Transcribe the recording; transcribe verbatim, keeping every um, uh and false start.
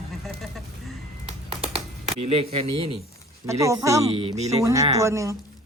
มีเลขแค่นี้นี่ มีเลข โทรเพิ่ม สี่มีเลข ศูนย์อีก ห้า ตัวหนึ่ง